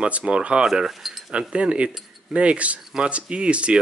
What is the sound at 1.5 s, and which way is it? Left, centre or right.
A man's voice, right.